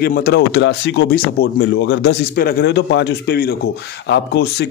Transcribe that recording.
मत रहो, 83 को भी सपोर्ट में लो। अगर 10 इस पे रख रहे हो तो 5 उस पर भी रखो, आपको उससे।